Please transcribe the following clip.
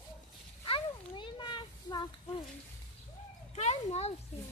I don't need my friend. I know.